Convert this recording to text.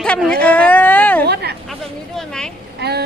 ทำไงเออ เอาแบบนี้ด้วยไหม เออ